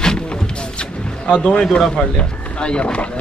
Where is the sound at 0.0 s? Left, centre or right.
Left.